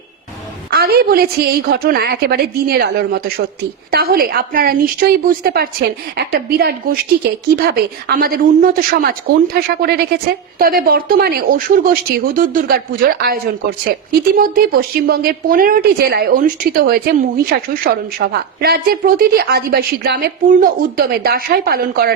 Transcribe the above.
আগেই বলেছি এই ঘটনা একেবারে দিনের আলোর মতো সত্যি। তাহলে আপনারা নিশ্চয়ই বুঝতে পারছেন একটা বিরাট গোষ্ঠীকে কিভাবে আমাদের উন্নত সমাজ কোণঠাসা করে রেখেছে। তবে বর্তমানে অসুর গোষ্ঠী হুদুর দুর্গার পুজোর আয়োজন করছে। ইতিমধ্যেই পশ্চিমবঙ্গের 15টি জেলায় অনুষ্ঠিত হয়েছে মহিষাসুর স্মরণ সভা। রাজ্যের প্রতিটি আদিবাসী গ্রামে পূর্ণ উদ্যমে দাসাই পালন করার।